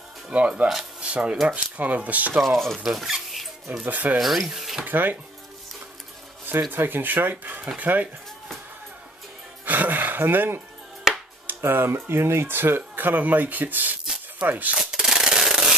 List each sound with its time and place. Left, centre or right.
0.3 s speech: right
1.5 s speech: right
2.4 s speech: centre
2.8 s speech: centre
3.8 s speech: right
4.2 s speech: centre
4.8 s speech: right
6.4 s speech: right
9.7 s a sound: right
11.4 s speech: right
14.8 s sanding: centre